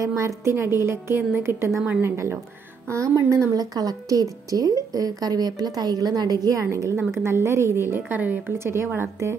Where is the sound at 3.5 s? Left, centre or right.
Right.